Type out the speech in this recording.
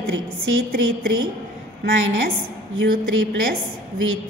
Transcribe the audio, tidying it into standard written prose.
C33 minus U3 plus V.